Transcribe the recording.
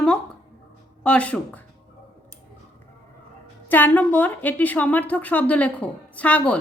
নামক অসুখ। 4 নম্বর, একটি সমার্থক শব্দ লেখো। ছাগল।